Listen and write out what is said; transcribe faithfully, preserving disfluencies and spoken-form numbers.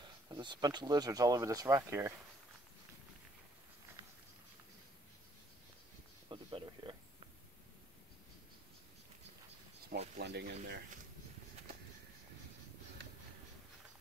There's a bunch of lizards all over this rock here. A little bit better here. It's more blending in there.